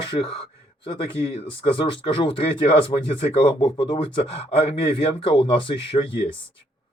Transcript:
Все-таки скажу в третій раз, мені цей каламбур подобається, армія Венка у нас еще есть.